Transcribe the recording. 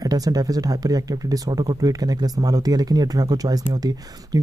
Attention deficit hyper activity disorder को treat करने के लिए इस्तेमाल होती है, लेकिन ये ड्रग को चॉइस नहीं होती।